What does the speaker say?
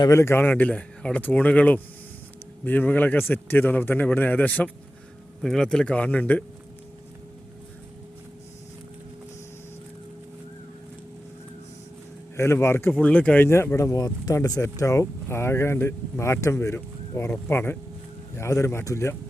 Level കാണാൻ കണ്ടില്ലേ, അവിടെ തൂണുകളും ബീമുകളൊക്കെ സെറ്റ് ചെയ്ത് വന്നപ്പോൾ തന്നെ ഇവിടെ ഏകദേശം നീളത്തിൽ കാണുന്നുണ്ട്. ഏതായാലും വർക്ക് ഫുള്ള് കഴിഞ്ഞാൽ ഇവിടെ മൊത്തമാണ്ട് സെറ്റാവും, ആകാണ്ട് മാറ്റം വരും, ഉറപ്പാണ്, യാതൊരു മാറ്റമില്ല.